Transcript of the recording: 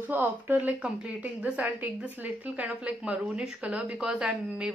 So after like completing this, I'll take this little kind of like maroonish color because I